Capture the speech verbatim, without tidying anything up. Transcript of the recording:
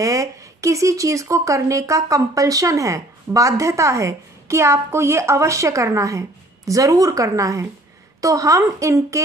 किसी चीज़ को करने का कंपल्शन है, बाध्यता है कि आपको ये अवश्य करना है, ज़रूर करना है, तो हम इनके।